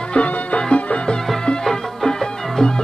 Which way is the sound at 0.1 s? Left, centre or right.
Left.